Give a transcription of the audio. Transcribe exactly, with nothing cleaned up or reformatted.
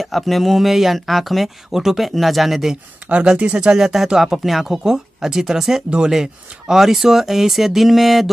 अपने मुंह में या आँख में, ओठों पे न जाने दें। और गलती से चल जाता है तो आप अपने आँखों को अच्छी तरह से धो लें। और इसको इसे दिन में दो।